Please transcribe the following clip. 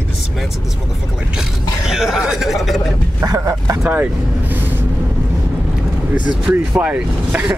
Dismantle this motherfucker like. Tight. This is pre-fight.